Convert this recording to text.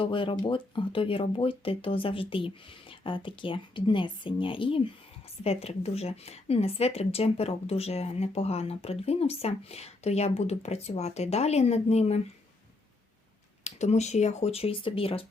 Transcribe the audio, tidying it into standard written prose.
Готові роботи, то завжди таке піднесення. І светрик дуже, ну не светрик, джемперок дуже непогано продвинувся, то я буду працювати далі над ними, тому що я хочу і собі.